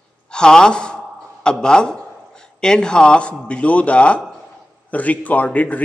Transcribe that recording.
Half above and half below the recorded.